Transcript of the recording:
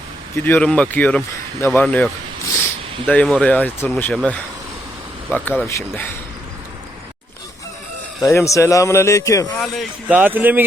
Gidiyorum bakıyorum ne var ne yok. Dayım oraya oturmuş hemen. Bakalım şimdi. Dayım selamun aleyküm. Aleyküm. Tatile mi?